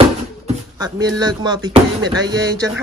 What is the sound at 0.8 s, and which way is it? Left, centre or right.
Speech, centre.